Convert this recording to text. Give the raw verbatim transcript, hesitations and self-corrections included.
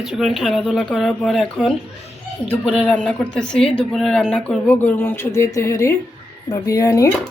কিছুক্ষণ খেলাধুলা করার পর এখন দুপুরে রান্না করতেছি। দুপুরে রান্না করব গরু মাংস দিয়ে তেহারি বা বিরিয়ানি।